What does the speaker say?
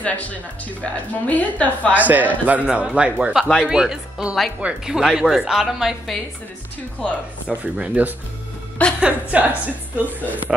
It's actually not too bad. When we hit the 5 mile, Sad. Let them know. Light work. Light work. Is light work. Can we get this out of my face? Light work. It is too close. No free brand deals. Josh, it still says.